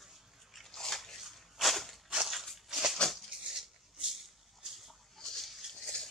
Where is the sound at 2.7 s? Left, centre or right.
Centre.